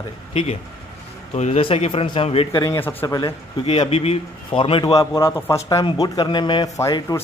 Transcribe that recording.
ठीक है। तो जैसे कि फ्रेंड्स हम वेट करेंगे सबसे पहले, क्योंकि अभी भी फॉर्मेट हुआ पूरा, तो first time boot करने में 5 to